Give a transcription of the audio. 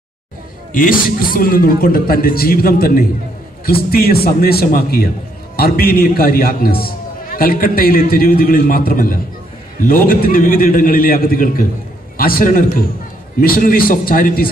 യേശു ക്രിസ്തുവിൽ നിന്ന് ഉൾക്കൊണ്ട് തന്റെ ജീവിതം തന്നെ ക്രിസ്തീയ സന്ദേശമാക്കിയ അർബീനിയക്കാരി ആഗ്നസ് കൽക്കട്ടയിലെ തെരുവീഥികളിൽ മാത്രമല്ല, ലോകത്തിന്റെ വിവിധയിടങ്ങളിലെ അഗതികൾക്ക്, അശരണർക്ക് missionaries of charity.